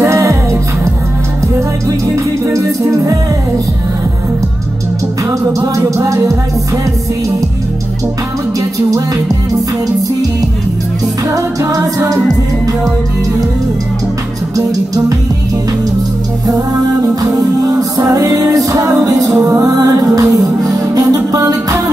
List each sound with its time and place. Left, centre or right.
0.0 s music: right
2.5 s music: right
6.0 s music: right
11.3 s music: right
17.1 s music: right